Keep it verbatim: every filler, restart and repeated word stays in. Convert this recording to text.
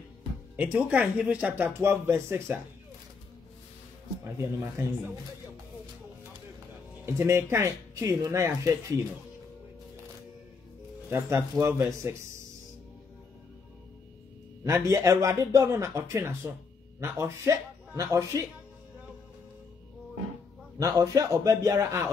Nti wokan Hebrews chapter twelve verse six a, wahwɛ no maka wie. Nti mekan Twi no na yɛahwɛ Twi no. Chapter twelve verse six. Na deɛ Awurade dɔ no na ɔtwe n'aso, na ɔhwɛ na ɔhwe na ɔhwɛ ɔba biara a.